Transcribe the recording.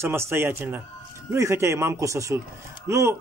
Самостоятельно. Ну и хотя и мамку сосут. Ну,